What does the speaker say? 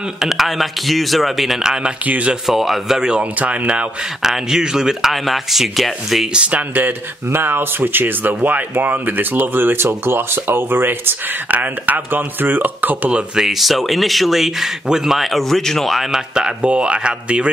I'm an iMac user. I've been an iMac user for a very long time now, and usually with iMacs you get the standard mouse, which is the white one with this lovely little gloss over it, and I've gone through a couple of these. So initially with my original iMac that I bought, I had the